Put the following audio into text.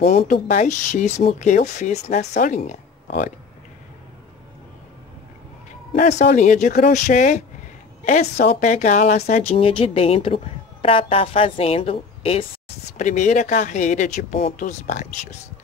Ponto baixíssimo que eu fiz na solinha, olha. Na solinha de crochê, é só pegar a laçadinha de dentro pra tá fazendo essa primeira carreira de pontos baixos.